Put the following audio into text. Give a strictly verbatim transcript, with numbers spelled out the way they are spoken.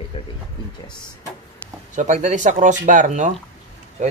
thirty-eight inches. So pagdating sa crossbar, no? So